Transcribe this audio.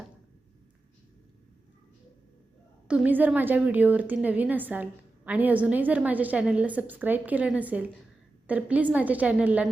तुम्ही जर माझ्या व्हिडिओवरती नवीन असाल आणि अजूनही जर माझ्या चॅनलला सबस्क्राईब केलं नसेल तर प्लीज माझ्या चॅनलला.